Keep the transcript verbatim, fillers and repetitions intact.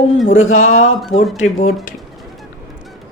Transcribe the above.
முருகா போற்றி போற்றி.